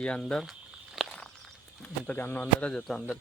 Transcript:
અંદર. હું તો ક્યારનો અંદર જ હતો, અંદર.